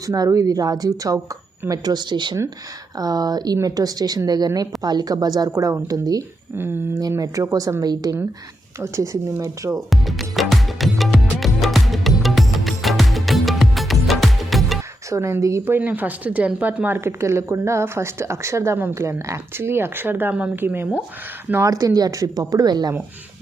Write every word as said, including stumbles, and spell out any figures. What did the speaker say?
చూస్తున్నారు, ఇది Rajiv Chowk metro station. ఈ మెట్రో స్టేషన్ దగ్గరనే పాలికా బజార్ కూడా ఉంటుంది. నేను మెట్రో కోసం వెయిటింగ్. వచ్చేసింది మెట్రో. సో నేను దిగిపోయి నేను ఫస్ట్ జన్పథ్ మార్కెట్కి వెళ్ళకుండా ఫస్ట్ అక్షర్ధామంకి వెళ్ళాను. యాక్చువల్లీ అక్షర్ధామంకి మేము north India trip అప్పుడు వెళ్ళాము.